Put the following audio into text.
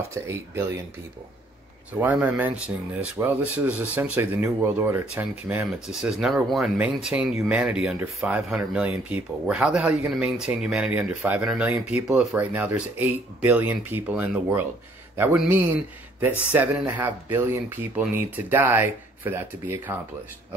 To 8 billion people. So why am I mentioning this? Well, this is essentially the New World Order 10 Commandments. It says, number one, maintain humanity under 500 million people. Well, how the hell are you going to maintain humanity under 500 million people if right now there's 8 billion people in the world? That would mean that 7.5 billion people need to die for that to be accomplished.